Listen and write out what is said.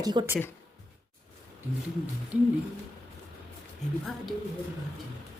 কি করছে? Happy birthday, happy birthday.